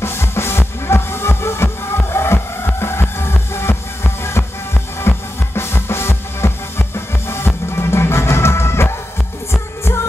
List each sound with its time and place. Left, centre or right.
0.0 s music: left